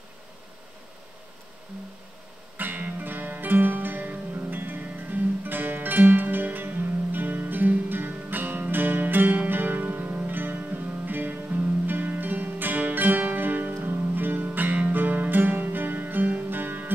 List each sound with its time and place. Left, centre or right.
2.5 s music: right
13.7 s music: right